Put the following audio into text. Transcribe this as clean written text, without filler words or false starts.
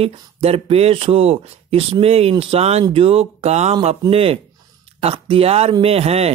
दरपेश हो। इसमें इंसान जो काम अपने अख्तियार में हैं।